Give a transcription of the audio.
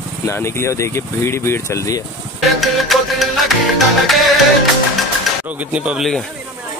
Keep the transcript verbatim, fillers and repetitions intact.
नहाने के लिए। और देखिए भीड़ ही भीड़ चल रही है, तो कितनी पब्लिक है।